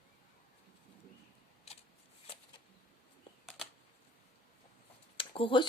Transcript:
Когось.